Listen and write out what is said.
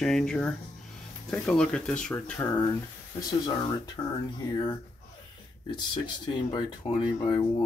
Exchanger. Take a look at this return. This is our return here. It's 16 by 20 by 1.